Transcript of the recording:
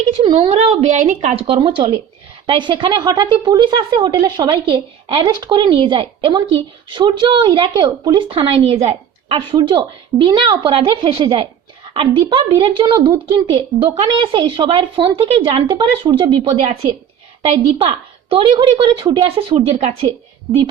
কিছু নোংরা ও বেআইনি কাজকর্ম চলে। তাই সেখানে হঠাৎই পুলিশ আসে, হোটেলের সবাইকে অ্যারেস্ট করে নিয়ে যায়। এমনকি সূর্য ও ইরাকেও পুলিশ থানায় নিয়ে যায়। আর সূর্য বিনা অপরাধে ফেসে যায়। আর দীপা বীরের জন্য দুধ কিনতে দোকানে এসেই সবাইয়ের ফোন থেকেই জানতে পারে সূর্য বিপদে আছে। তাই দীপা তড়িঘড়ি করে ছুটে আসে সূর্যের কাছে। দীপা।